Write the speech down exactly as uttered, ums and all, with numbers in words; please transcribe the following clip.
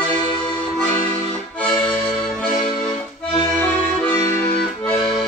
(no speech)